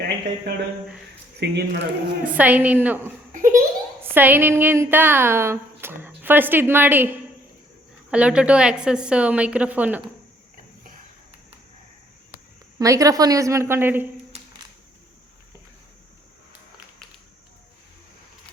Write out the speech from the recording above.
ಆಯ್ತು ನೋಡು, ಸಿಂಗಿನ್ ಮಾಡೋದು. ಸೈನ್ ಇನ್ನು, ಸೈನ್ ಇನ್ಗಿಂತ ಫಸ್ಟ್ ಇದು ಮಾಡಿ, allow to access microphone. Microphone use ಮಾಡ್ಕೊಂಡು ಹೇಳಿ.